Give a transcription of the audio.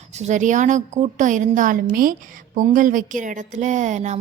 So சரியான கூட்டம் இருந்தாலுமே பொங்கல் வைக்கிற இடத்துல நான்.